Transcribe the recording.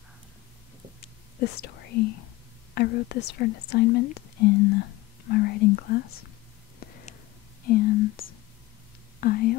This story, I wrote this for an assignment in my writing class, and I